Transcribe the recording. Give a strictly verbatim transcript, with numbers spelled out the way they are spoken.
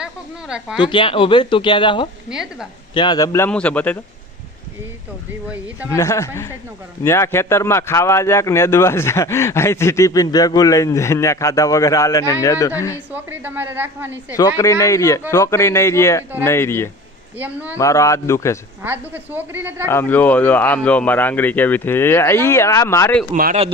રાખો કે ન રાખો? તું ક્યાં ઉભી, તું ક્યાં જાહો? નેદવા. ક્યાં જબલા હું છે બતાય તો. ઈ તો જે હોય ઈ તમારે પંચાયત નો કરવાનું. ન્યા ખેતરમાં ખાવા જા કે નેદવા જા? અહીંથી ટિફિન ભેગું લઈને જાય, ન્યા ખાધા વગર હાલે ને નેદો. કાંઈ વાંધો નહીં, છોકરી તમારે રાખવાની છે. કાંઈ કામ છોકરી નહીં રે, ન કરો, છોકરી નહીં રે, છોકરી તો નહીં રે. એમ નો હાલે. મારો હાથ દુખે છે. હાથ દુખે, છોકરીને જ આમ જો, જો આમ જો, મારા આંગળી કેવી થઈ. ઈ આ મારી મારા.